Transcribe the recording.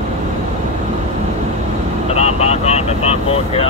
And I'm back on the tugboat here.